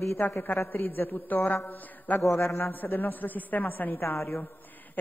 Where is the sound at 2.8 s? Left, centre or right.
Left.